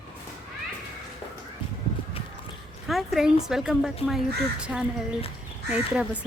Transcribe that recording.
Hi friends, welcome back my YouTube channel Netra.